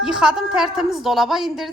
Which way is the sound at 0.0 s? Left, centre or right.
Centre.